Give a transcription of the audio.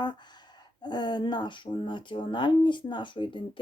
нашу національність, нашу ідентичність.